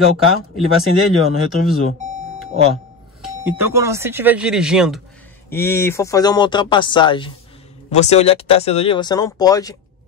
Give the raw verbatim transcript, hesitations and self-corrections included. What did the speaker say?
O carro, ele vai acender ali, ó, no retrovisor. Ó. Então quando você estiver dirigindo e for fazer uma ultrapassagem, você olhar que tá aceso ali, você não pode.